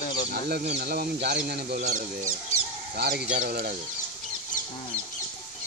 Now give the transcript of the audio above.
நல்லது நல்ல பாம்பும் சாரையும் தானே இப்போ விளையாடுறது. சாரைக்கு சாரை விளையாடாது. ம்.